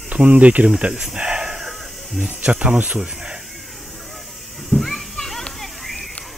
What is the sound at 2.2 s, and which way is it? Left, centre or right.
Speech, right.